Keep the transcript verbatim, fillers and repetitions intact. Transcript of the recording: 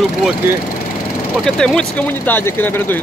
Urubu aqui. Porque tem muitas comunidades aqui na beira do rio.